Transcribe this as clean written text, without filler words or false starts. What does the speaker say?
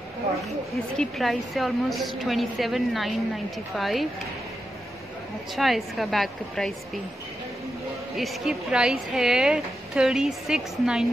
इसकी प्राइस है ऑलमोस्ट 27,995। अच्छा है इसका बैग का प्राइस भी। इसकी प्राइस है 36,9।